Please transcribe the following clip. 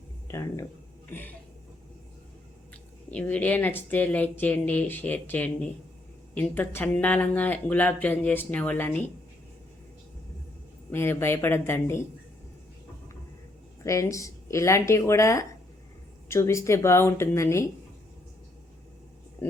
రెండు. ఈ వీడియో నచ్చితే లైక్ చేయండి, షేర్ చేయండి. ఇంత చండాలంగా గులాబ్ జామ్ చేసిన వాళ్ళని మీరు భయపడద్దండి ఫ్రెండ్స్. ఇలాంటివి కూడా చూపిస్తే బాగుంటుందని.